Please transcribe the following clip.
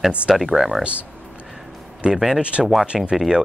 and study grammars. The advantage to watching video